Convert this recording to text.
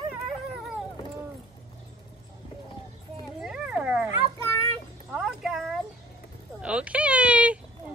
There. All gone. All gone. Okay.